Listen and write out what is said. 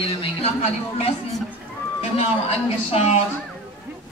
Jede Menge. Nochmal die Flossen genau angeschaut.